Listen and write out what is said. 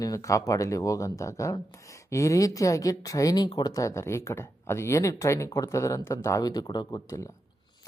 ನೀನು ಕಾಪಾಡಲಿ ಹೋಗಂದಾಗ ಈ ರೀತಿಯಾಗಿ ಟ್ರೈನಿಂಗ್ ಕೊಡ್ತಾ ಇದ್ದಾರೆ ಈ ಕಡೆ. ಅದು ಏನಕ್ಕೆ ಟ್ರೈನಿಂಗ್ ಕೊಡ್ತಾ ಇದ್ದಾರೆ ಅಂತ ದಾವೀದ ಕೂಡ ಗೊತ್ತಿಲ್ಲ.